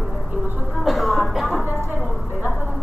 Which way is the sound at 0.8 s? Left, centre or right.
Centre.